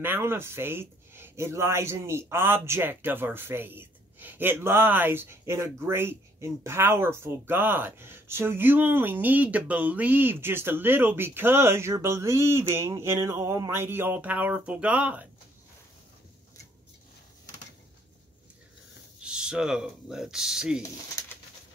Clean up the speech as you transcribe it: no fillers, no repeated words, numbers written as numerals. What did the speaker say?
Amount of faith, it lies in the object of our faith. It lies in a great and powerful God. So you only need to believe just a little because you're believing in an almighty, all-powerful God. So, let's see.